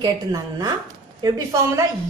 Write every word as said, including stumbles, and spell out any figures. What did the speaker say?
கேட்டிருந்தாங்கன்னா எப்படி ஃபார்முலா?